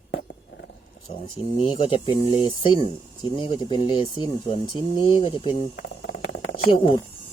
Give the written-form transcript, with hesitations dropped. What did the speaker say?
สองชิ้นนี้ก็จะเป็นเรซินชิ้นนี้ก็จะเป็นเรซินส่วนชิ้นนี้ก็จะเป็น เขี้ยวอุด